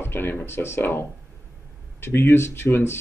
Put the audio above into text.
Dynamics SL to be used to